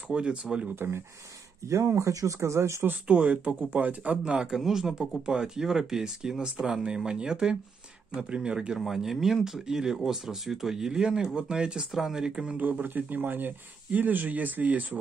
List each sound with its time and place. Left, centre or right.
0.1 s speech: centre
0.7 s speech: right
1.7 s speech: right
3.1 s speech: right
4.6 s speech: centre
8.7 s speech: centre
11.9 s speech: centre
12.5 s speech: right